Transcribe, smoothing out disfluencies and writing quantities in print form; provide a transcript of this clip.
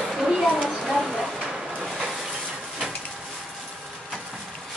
扉が閉まります。